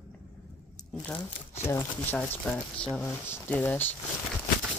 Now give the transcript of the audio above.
Okay, so you saw it's back, so let's do this.